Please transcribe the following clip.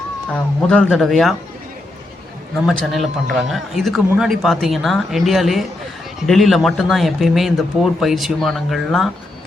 முதல் தடவையாக நம்ம சென்னையில் பண்ணுறாங்க. இதுக்கு முன்னாடி பார்த்தீங்கன்னா இந்தியாவிலே டெல்லியில் மட்டும்தான் எப்பயுமே இந்த போர் பயிற்சி விமானங்கள்லாம்.